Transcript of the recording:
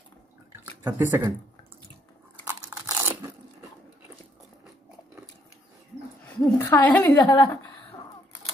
36 second. खाया नहीं जा रहा।